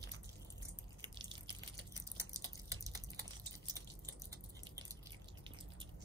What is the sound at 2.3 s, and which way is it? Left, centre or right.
Drip, centre.